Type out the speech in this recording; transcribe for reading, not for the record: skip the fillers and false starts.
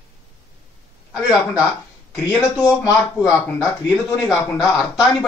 అవి కాకుండా క్రియలతో మార్పు కాకుండా, క్రియలతోనే కాకుండా అర్థాన్ని.